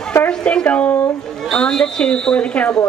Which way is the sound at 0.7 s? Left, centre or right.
Left.